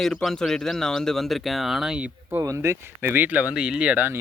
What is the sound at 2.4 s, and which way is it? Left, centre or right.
Speech, right.